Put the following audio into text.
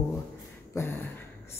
4, 5,